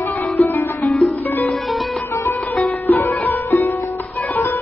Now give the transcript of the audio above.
(no speech)